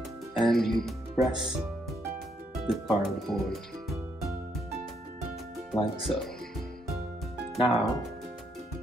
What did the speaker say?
And you press the cardboard like so. Now